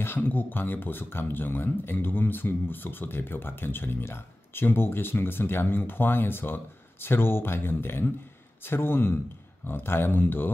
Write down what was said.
한국광해보석감정원 앵두금 승부속소 대표 박현철입니다. 지금 보고 계시는 것은 대한민국 포항에서 새로 발견된 새로운 다이아몬드.